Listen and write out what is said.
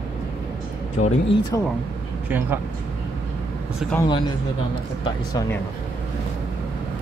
901车王，去看，我是刚刚列车站的112年了。